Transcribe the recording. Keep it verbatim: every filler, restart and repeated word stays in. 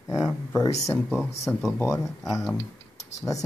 Yeah, very simple, simple board. Um, so let's